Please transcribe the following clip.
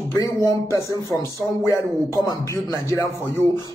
Bring one person from somewhere who will come and build Nigeria for you.